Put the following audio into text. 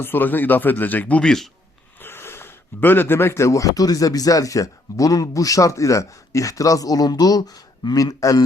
Sonrakine idafe edilecek. Bu bir. Böyle demekle vuhturize bizelke bunun bu şart ile ihtiraz olundu min en.